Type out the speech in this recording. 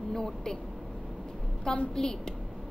Noting. Complete.